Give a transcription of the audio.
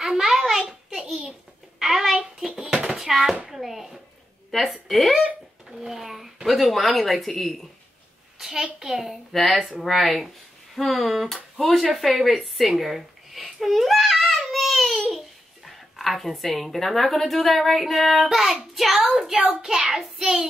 I like to eat chocolate. That's it? Yeah. What do mommy like to eat? Chicken. That's right. Who's your favorite singer? Mommy! I can sing, but I'm not going to do that right now. But JoJo can't sing.